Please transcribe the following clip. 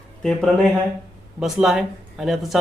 ते प्रणय आहे, बसला आहे आणि आता.